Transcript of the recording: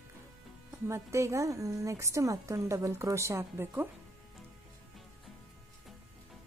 ಮತ್ತೆ ಈಗ ನೆಕ್ಸ್ಟ್ ಮತ್ತೊಂದು ಡಬಲ್ ಕ್ರೋಶೆ ಹಾಕಬೇಕು.